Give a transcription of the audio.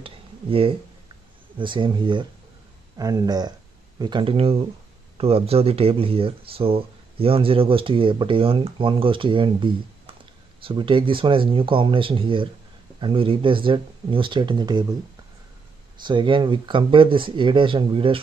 A, the same here, and we continue to observe the table here. So A10 goes to A, but A1 goes to A and B. So we take this one as new combination here and we replace that new state in the table. So again we compare this A dash and B dash.